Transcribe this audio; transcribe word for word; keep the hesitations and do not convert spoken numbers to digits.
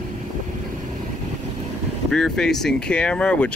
Rear facing camera, which